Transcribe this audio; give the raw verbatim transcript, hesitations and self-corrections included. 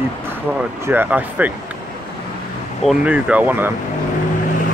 Project, I think. Or New Girl, one of them.